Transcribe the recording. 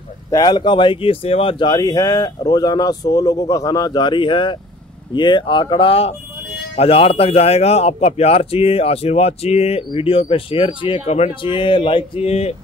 तहलका भाई की सेवा जारी है, रोजाना 100 लोगों का खाना जारी है। ये आंकड़ा 1000 तक जाएगा। आपका प्यार चाहिए, आशीर्वाद चाहिए, वीडियो पे शेयर चाहिए, कमेंट चाहिए, लाइक चाहिए।